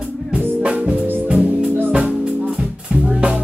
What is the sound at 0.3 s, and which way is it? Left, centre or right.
Music, right.